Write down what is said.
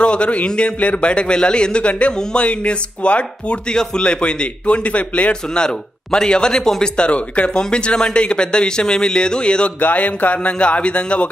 ఒకరు Indian player బయటకు వెళ్ళాలి, ఎందుకంటే ముంబై ఇండియన్స్ స్క్వాడ్ పూర్తిగా ఫుల్ అయిపోయింది. 25 ప్లేయర్స్ ఉన్నారు. మరి ఎవరిని పంపిస్తారు? ఇక్కడ పంపించడం అంటే ఇక పెద్ద విషయం ఏమీ లేదు. ఏదో గాయం కారణంగా ఆ విధంగా ఒక